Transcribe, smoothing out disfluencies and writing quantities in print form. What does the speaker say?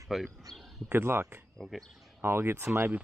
Pipe. Good luck. Okay. I'll get some ibuprofen.